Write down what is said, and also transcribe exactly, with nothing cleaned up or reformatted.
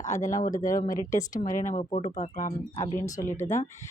அதெல்லாம் ஒரு தடவை மெரிட் டெஸ்ட்டு மாதிரி நம்ம போட்டு பார்க்கலாம் அப்படின்னு சொல்லிட்டு தான்.